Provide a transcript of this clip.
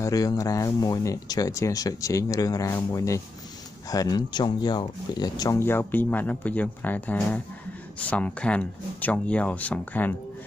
រឿងរ៉ាវមួយនេះ 这件事情 រឿងរ៉ាវមួយនេះ 很重要 ពាក្យ重要ពីរម៉ាត់ហ្នឹងពួកយើងប្រែថាសំខាន់ 重要 សំខាន់។